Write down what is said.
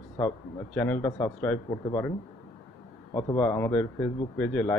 চ্যানেলটা সাবস্ক্রাইব করতে পারেন অথবা আমাদের ফেসবুক পেজে লাইক।